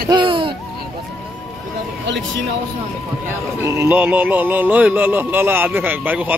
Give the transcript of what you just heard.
अलिक सिन आउँछ। ल ल ल ल ल ल ल ल ल, आज भाइको।